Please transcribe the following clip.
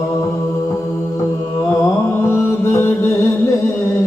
ಆದಡೆಲೆ.